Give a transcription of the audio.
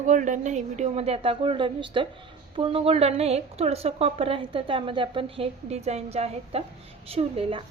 Golden नाही, व्हिडिओमध्ये आता गोल्डन दिसतोय, पूर्ण गोल्डन नाही, थोडंसं कॉपर आहे, तर त्यामध्ये आपण हे डिझाईन जे आहेत त्या शिवलेल्या.